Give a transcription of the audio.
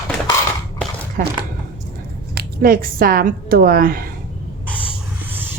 ค่ะ เลขสามตัว